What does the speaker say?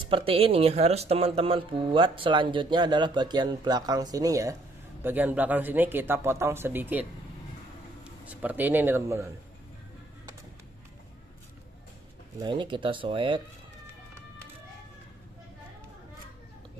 Seperti ini harus teman-teman buat. Selanjutnya adalah bagian belakang sini ya. Bagian belakang sini kita potong sedikit. Seperti ini nih teman-teman. Nah, ini kita soek.